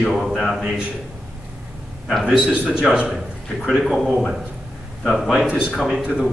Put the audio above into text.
Of damnation. And this is the judgment, the critical moment, that light is come into the